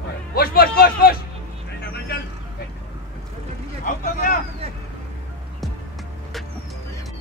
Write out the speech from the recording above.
Push push push push. Out हो गया।